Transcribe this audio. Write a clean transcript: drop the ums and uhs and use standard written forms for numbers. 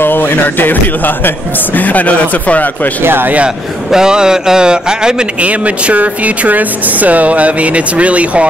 In our daily lives? I know that's a far out question. Yeah. Well, I'm an amateur futurist, so I mean, it's really hard.